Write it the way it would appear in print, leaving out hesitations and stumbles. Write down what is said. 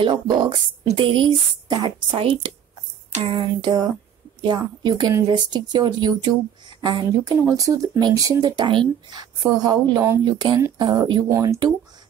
Dialog box, there is that site, and yeah, you can restrict your YouTube, and you can also mention the time for how long you want to.